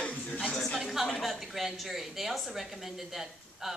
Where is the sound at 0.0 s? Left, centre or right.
Left.